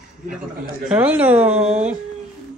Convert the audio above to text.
Hello!